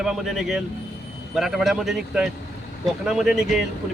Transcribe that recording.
विदर्भामध्ये निघेल, मराठवाड्यामध्ये निघत आहेत, कोकणामध्ये निघेल.